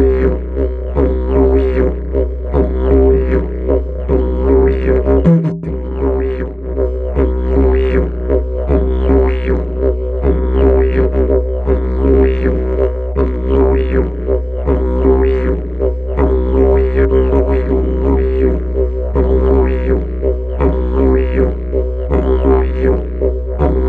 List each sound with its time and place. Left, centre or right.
0.0 s music: left